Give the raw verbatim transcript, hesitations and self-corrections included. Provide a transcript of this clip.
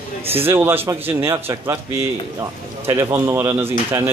Size ulaşmak için ne yapacaklar? Bir telefon numaranız, internet